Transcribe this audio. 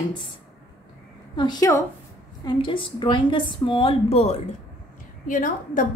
Now here I am just drawing a small bird. You know, the